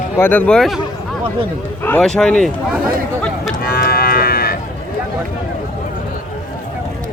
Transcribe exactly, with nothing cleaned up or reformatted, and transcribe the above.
কয় দাঁত বয়স? বয়স হয়নি।